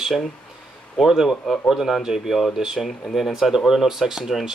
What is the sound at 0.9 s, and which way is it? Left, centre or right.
Speech, centre.